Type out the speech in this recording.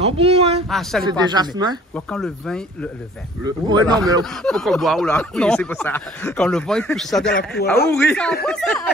Bon, hein. Ah, sa lé parfimé. Sé dé jasmin. Ouais, kan le vin, le vin. Ouais, non, mé poukoi boir la ? Oui, sé pou sa. Kan le van i pous sa dan la kour, la. Ah oui. Sa bon, sa.